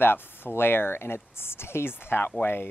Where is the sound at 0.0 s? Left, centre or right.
Left.